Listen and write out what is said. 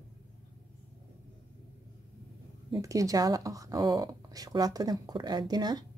Midkii jaalo ah oo shukulaatada kor aadina.